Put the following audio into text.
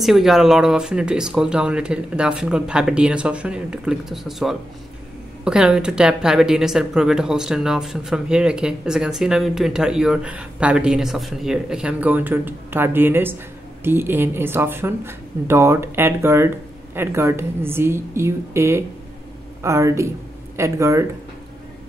See, we got a lot of options. You need to scroll down little, the option called private DNS option, you need to click this as well. Okay, now we need to tap private DNS and private hostname option from here. Okay, as you can see, now you need to enter your private DNS option here. Okay, I'm going to type DNS option dot AdGuard, GUARD, AdGuard.